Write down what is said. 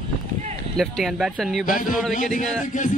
Left hand batsman, new பேட்ஸ்மேனோட விக்கெட்டுங்க.